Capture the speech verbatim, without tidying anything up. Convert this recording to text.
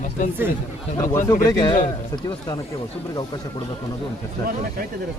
Sir, ಹೊಸಬ್ರಿಗೆ ಸಚಿವ ಸ್ಥಾನಕ್ಕೆ ಹೊಸಬ್ರಿಗೆ ಅವಕಾಶ ಕೊಡಬೇಕು ಅನ್ನೋದು ಒಂದು ಚರ್ಚೆ ಆಗ್ತದೆ.